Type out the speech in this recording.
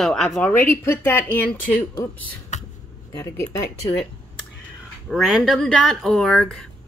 So I've already put that into, oops, got to get back to it, random.org.